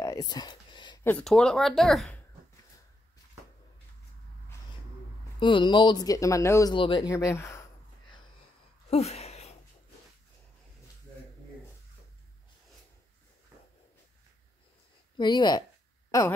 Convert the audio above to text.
Guys, there's a toilet right there. Ooh, the mold's getting to my nose a little bit in here, babe. Whew. Where are you at? Oh,